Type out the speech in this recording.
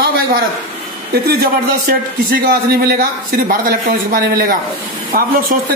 भाई भारत, इतनी जबरदस्त सेट किसी के पास नहीं मिलेगा, सिर्फ भारत इलेक्ट्रॉनिक्स के पास मिलेगा। आप लोग सोचते।